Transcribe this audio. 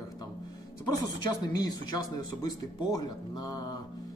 Там. Це просто мій сучасний особистий погляд на.